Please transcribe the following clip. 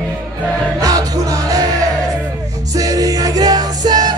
Nationalism ser inga gränser.